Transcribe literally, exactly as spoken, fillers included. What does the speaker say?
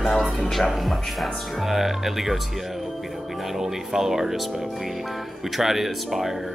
Mouth can travel much faster. Uh, at Ligo T O, you know, we not only follow artists, but we, we try to inspire.